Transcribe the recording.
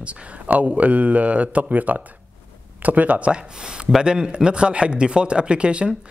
أو التطبيقات، تطبيقات صح؟ بعدين ندخل حق default application.